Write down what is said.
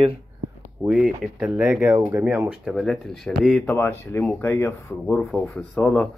والتلاجة وجميع مشتملات الشاليه. طبعا الشاليه مكيف في الغرفة وفي الصالة.